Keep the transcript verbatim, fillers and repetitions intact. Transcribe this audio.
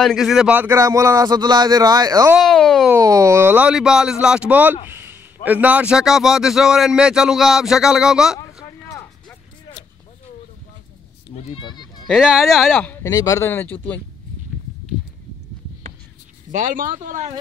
किसी से बात करा मौलाना असदुल्लाह से राय। Oh lovely ball is last ball is not छक्का for this over and मैं चलूंगा अब छक्का लगाऊंगा। मुझे हेजा हेजा हेजा नहीं भर देना चुतू बाल मा तो।